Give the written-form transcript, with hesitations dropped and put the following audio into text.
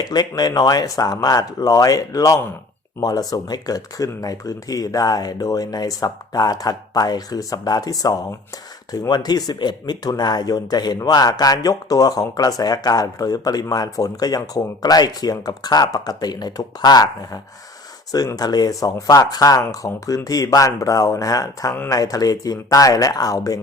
ล็กๆ น้อยๆ สามารถร้อยล่องมรสุมให้เกิดขึ้นในพื้นที่ได้ โดยในสัปดาห์ถัดไปคือสัปดาห์ที่ 2 ถึงวันที่ 11 มิถุนายนจะเห็นว่าการยกตัวของกระแสอากาศหรือปริมาณฝนก็ยังคงใกล้เคียงกับค่าปกติในทุกภาคนะฮะ ซึ่งทะเลสองฟากข้างของพื้นที่บ้านเรานะฮะทั้งในทะเลจีนใต้และอ่าวเบง